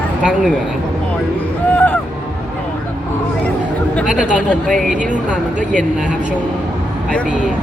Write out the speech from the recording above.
ภาคเหนือ แต่ตอนผมไปที่นู่นมามันก็เย็นนะครับ ช่วงปลายปี